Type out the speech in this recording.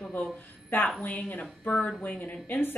Of a bat wing and a bird wing and an insect.